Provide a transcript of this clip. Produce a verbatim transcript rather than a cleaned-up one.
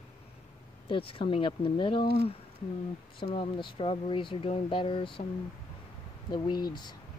That's coming up in the middle. Mm, some of them, the strawberries are doing better, some the weeds.